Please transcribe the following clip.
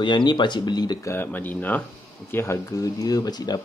Yang ni pakcik beli dekat Madinah. Okey, harga dia pakcik dapat.